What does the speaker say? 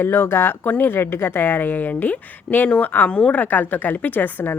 ఎల్లోగా, కొన్ని రెడ్గా తయారయ్యాయండి. నేను ఆ 3 రకాలతో కలిపి చేస్తున్నాను.